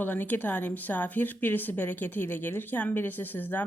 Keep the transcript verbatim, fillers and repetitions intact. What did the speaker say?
Olan iki tane misafir, birisi bereketiyle gelirken birisi sizden.